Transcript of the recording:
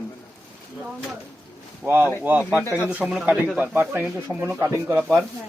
Wow wow, পাটটা কিন্তু সম্পূর্ণ কাটিং পার, পাটটা কিন্তু সম্পূর্ণ কাটিং করা পার।